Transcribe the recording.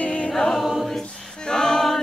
Oldest.